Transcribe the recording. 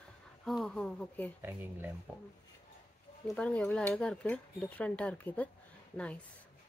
ஓஹோ, okay. Hanging lamp. இங்கே பாருங்கள், எவ்வளோ அழகாக இருக்குது, டிஃப்ரெண்ட்டாக இருக்குது இது. நைஸ்.